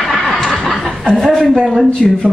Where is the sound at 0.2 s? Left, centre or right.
Centre.